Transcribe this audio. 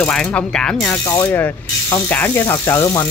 Bạn thông cảm nha, coi thông cảm chứ thật sự mình.